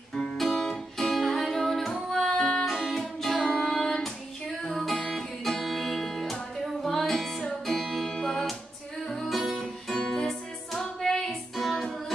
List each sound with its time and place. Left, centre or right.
0.1 s music: centre